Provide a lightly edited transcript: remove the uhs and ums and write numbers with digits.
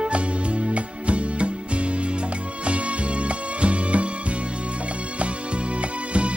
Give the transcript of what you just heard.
(no speech)